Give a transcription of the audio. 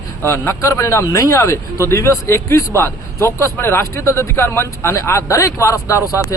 નક્કર પરિણામ નહીં આવે તો દિવસ 21 બાદ ચોક્કસપણે રાષ્ટ્રીય દલિત અધિકાર મંચ અને આ દરેક વારસદારો સાથે.